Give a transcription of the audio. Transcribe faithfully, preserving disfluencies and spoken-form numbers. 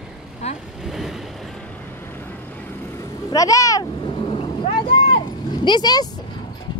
Ha? Brother! Brother! This is